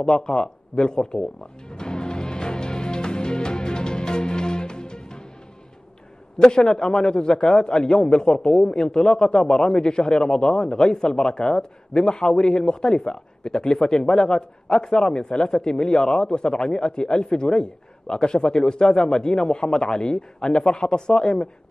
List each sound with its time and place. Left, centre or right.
0.0 s a man's voice: left
1.7 s music: left
6.4 s a man's voice: left